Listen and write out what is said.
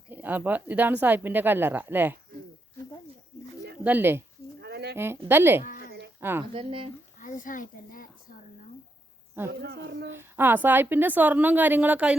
അപ്പോൾ ഇതാണ് സായിപ്പിന്റെ കല്ലറ അല്ലേ? ഇതല്ലേ? ഇതല്ലേ? ആ. ആ, സായിപ്പിന്റെ സ്വർണം കാര്യങ്ങളൊക്കെ.